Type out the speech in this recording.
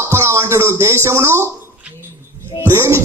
అప్పారావు అంటాడు, దేశమును ప్రేమి.